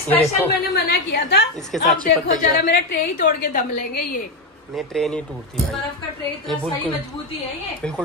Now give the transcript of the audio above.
Special मैंने मना किया था, इसके साथ देखो जरा मेरा ट्रे ही तोड़ के दम लेंगे ये। नहीं, ट्रे नहीं टूटती भाई, बर्फ का ट्रे इतना सही मजबूती है ये। बिल्कुल।